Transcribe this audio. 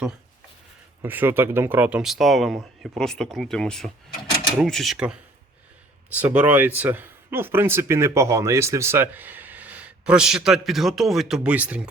Все так домкратом ставимо і просто крутимо все. Ручечка собирається. Ну, в принципі, непогано. Якщо все просчитати, підготовити, то быстренько.